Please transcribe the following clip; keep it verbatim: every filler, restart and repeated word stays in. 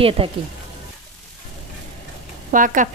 খেয়ে থাকি। পাকা।